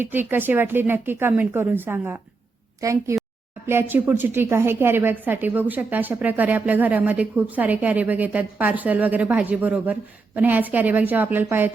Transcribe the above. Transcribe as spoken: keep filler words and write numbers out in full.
ही trick कशी वाटली नक्की कमेंट करून सांगा. Thank you. आपली आजची पुढची ट्रिक आहे कॅरीबॅगसाठी. बघू शकता, अशा प्रकारे आपल्या घरामध्ये खूप सारे कॅरीबॅग येतात पार्सल वगैरे भाजी बरोबर, पण ह्याच कॅरीबॅग जेव्हा आपल्याला पाहिजे.